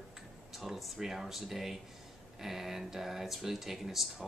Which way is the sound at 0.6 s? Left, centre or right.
Centre.